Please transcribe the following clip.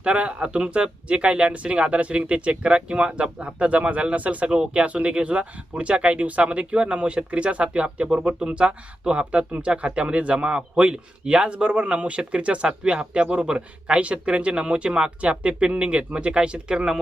तर तुमचं जे काही लँड सीडिंग, आधार सीडिंग ते चेक करा किंवा हप्ता जमा झाला नसेल, सगळं ओके असून देखील सुद्धा पुढच्या काही दिवसामध्ये किंवा नमो शेतकरीच्या सातव्या हप्त्याबरोबर तुमचा तो हप्ता तुमच्या खात्यामध्ये जमा होईल. याचबरोबर नमो शेतकरीच्या सातव्या हप्त्याबरोबर काही शेतकऱ्यांचे नमोचे मागचे हप्ते पेंडिंग आहेत, म्हणजे काही शेतकऱ्यांना नमो.